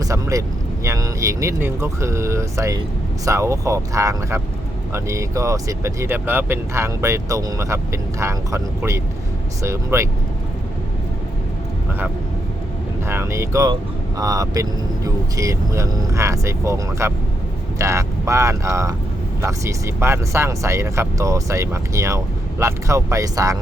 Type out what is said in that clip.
สำเร็จยังอีกนิดนึงก็คือใส่เสาขอบทางนะครับตอนนี้ก็เสร็จเป็นที่เรียบร้อยเป็นทางเบตงนะครับ เป็นทางคอนกรีตเสริมเหล็ก นะครับ เป็นทางนี้ก็ เป็นอยู่เขตเมืองหาดไซฟองนะครับ จากบ้าน หลัก40บ้านสร้างใสนะครับ ต่อใส่หมักเหียว ลัดเข้าไปสาง